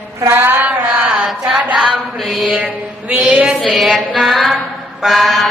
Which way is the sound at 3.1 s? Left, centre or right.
Right.